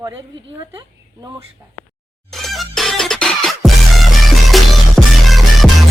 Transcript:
পরের ভিডিওতে। নমস্কার।